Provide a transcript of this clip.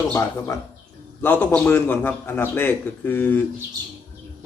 กว่าบาทครับวัดเราต้องประเมินก่อนครับ อันดับแรกก็คือ